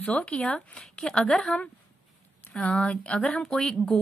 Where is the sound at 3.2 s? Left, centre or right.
Centre.